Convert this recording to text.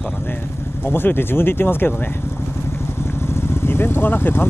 からね。面白いって自分で言ってますけどね。イベントがなくて淡